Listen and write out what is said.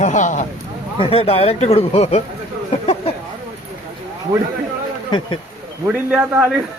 Direct കൊടുക്കുമോ? മുടിയില്ലാത്ത ആള്.